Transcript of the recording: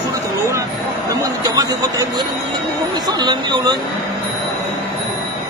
คุณต้องรู้นะแต่เมื่อจะมาถึงเขาเต็มมือมึงไม่สนเลยไม่เอาเลย